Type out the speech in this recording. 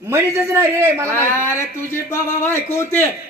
म्हणीच नाही रे मला माहिती. अरे तुझी बाबा बायको होते.